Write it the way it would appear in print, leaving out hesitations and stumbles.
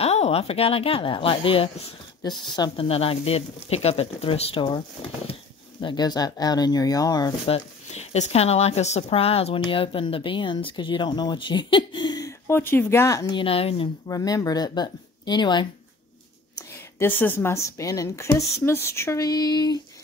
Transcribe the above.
Oh, I forgot I got that. Like this. This is something that I did pick up at the thrift store that goes out in your yard. But it's kind of like a surprise when you open the bins because you don't know what you've gotten, you know, and remembered it. But anyway, this is my spinning Christmas tree.